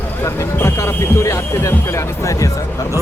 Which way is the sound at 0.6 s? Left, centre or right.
Left.